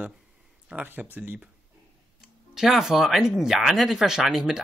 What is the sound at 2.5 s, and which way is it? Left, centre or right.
Speech, centre.